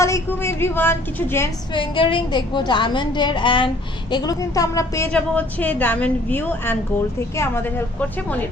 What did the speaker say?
আলাইকুম এভরিওয়ান, কিছু gents finger ring দেখবো ডায়মন্ডের, অ্যান্ড এগুলো কিন্তু আমরা পেয়ে যাব হচ্ছে diamond view and gold থেকে। আমাদের হেল্প করছে মনির।